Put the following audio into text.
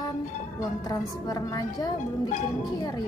Uang transferan aja belum dikirim-kirim.